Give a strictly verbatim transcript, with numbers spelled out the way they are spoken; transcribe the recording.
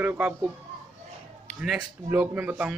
आपको next blog में बताऊंगा।